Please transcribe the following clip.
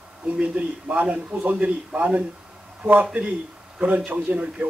국민들이, 많은 후손들이, 많은 후학들이 그런 정신을 배워.